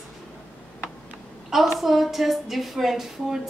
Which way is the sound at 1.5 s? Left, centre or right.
Centre.